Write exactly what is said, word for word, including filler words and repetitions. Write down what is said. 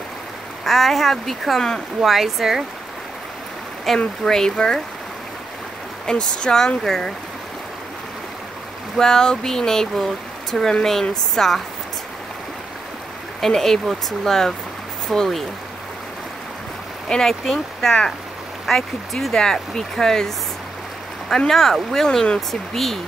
I have become wiser and braver and stronger while being able to remain soft and able to love fully. And I think that I could do that because I'm not willing to be.